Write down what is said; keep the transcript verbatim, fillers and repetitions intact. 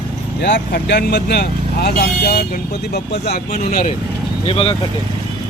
या खड्ड्यांमधनं आज आमच्या गणपती बाप्पाचं आगमन होणार आहे. हे बघा खड्डे.